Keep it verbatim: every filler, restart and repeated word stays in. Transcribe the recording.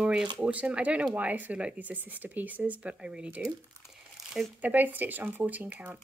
Glory of Autumn. I don't know why I feel like these are sister pieces, but I really do. They're, they're both stitched on fourteen count.